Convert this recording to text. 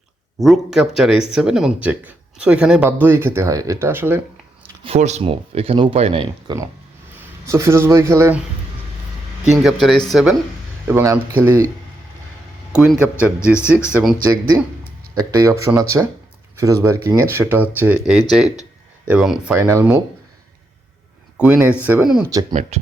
রুক capture H7 এবং check. So এখানে বাধ্যই খেতে হয়, এটা আসলে ফোর্স মুভ, এখানে উপায় নেই কোনো। সো ফিরোজ ভাই খেলে king capture H7 এবং আমি খেলি queen capture G6 এবং চেক দিই। একটাই অপশন আছে ফিরোজ ভাইয়ের কিংয়ের, সেটা হচ্ছে H8 এবং final move queen H7 এবং চেকমেট।